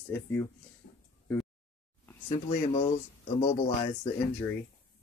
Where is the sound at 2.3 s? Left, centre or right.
Left.